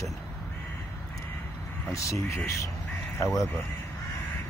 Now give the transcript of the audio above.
And seizures. However,